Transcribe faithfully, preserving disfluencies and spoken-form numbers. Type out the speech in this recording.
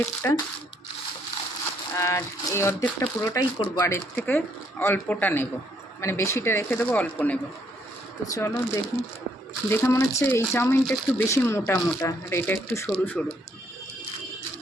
অর্ধেকটা, আর এই অর্ধেকটা পুরোটাই করবো, আর এর থেকে অল্পটা নেব, মানে বেশিটা রেখে দেবো, অল্প নেব। তো চলো দেখি, দেখে মনে হচ্ছে এই চাউমিনটা একটু বেশি মোটা মোটা, আর এটা একটু সরু সরু।